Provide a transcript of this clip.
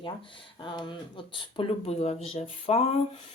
Я от полюбила вже фа.